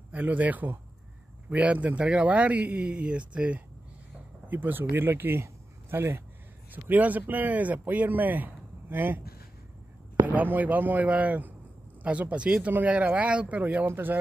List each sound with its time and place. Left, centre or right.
0.1 s a man's voice: centre
10.2 s a man's voice: right